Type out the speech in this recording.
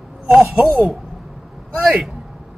Whoa! Hey!